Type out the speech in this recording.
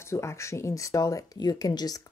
To actually install it. You can just